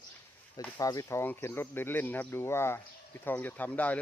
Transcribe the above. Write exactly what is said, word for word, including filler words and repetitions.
เราจะพาพี่ทองเข็นรถเดินเล่นนะครับ ดูว่าพี่ทองจะทำได้หรือ